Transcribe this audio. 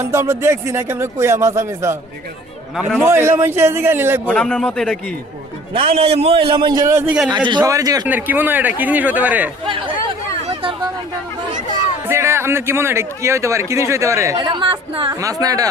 তো আমরা দেখছি না কেমনে কইয়া মাছা মিছা। মহিলা মানুষের জিগানি লাগবো। আপনার মতে এটা কি? না না, এই মহিলা মানুষের জিগানি লাগবো। আচ্ছা, সবাই জিজ্ঞেস করেন, কি মনে হয় এটা কি জিনিস হতে পারে? আচ্ছা, এটা আপনার কি মনে হয় এটা কি হতে পারে, কি জিনিস হতে পারে? এটা মাছ না। মাছ না এটা?